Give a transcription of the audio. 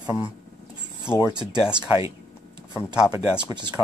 From floor to desk height, from top of desk, which is